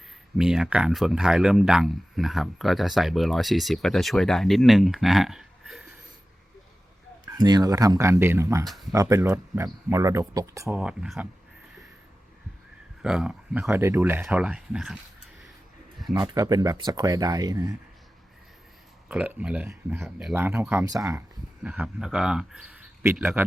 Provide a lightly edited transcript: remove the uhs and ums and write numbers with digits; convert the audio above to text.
มีอาการเฟืองท้ายเริ่มดังนะครับ ก็จะใส่เบอร์ 140 ก็จะช่วยได้นิดนึงนะฮะ นี่เราก็ทำการเดนออกมา ก็เป็นรถแบบมรดกตกทอดนะครับ ก็ไม่ค่อยได้ดูแลเท่าไหร่นะครับ น็อตก็เป็นแบบ square drive นะฮะ เกลอะมาเลยนะครับ เดี๋ยวล้างทำความสะอาดนะครับ แล้วก็ ปิดแล้วก็